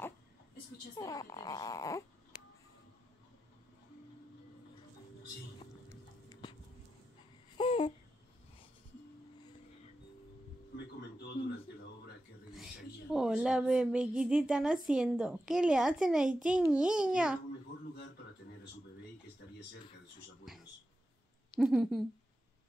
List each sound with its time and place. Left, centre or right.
0.9 s speech: centre
5.9 s dog: centre
7.5 s babbling: left
11.0 s a sound: left
12.5 s a woman's voice: centre
21.5 s a woman's voice: centre